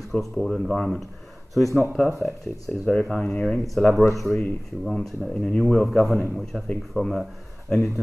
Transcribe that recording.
Cross-border environment. So it's not perfect, it's very pioneering, it's a laboratory, if you want, in a new way of governing, which I think from an